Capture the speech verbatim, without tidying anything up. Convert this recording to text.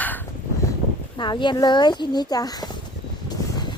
หนาวเย็นเลยทีนี้จ้ะ